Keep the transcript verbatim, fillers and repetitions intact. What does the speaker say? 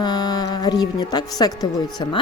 рівні, так, все активується.